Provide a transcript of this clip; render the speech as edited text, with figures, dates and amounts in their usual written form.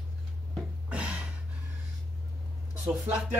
So flat down.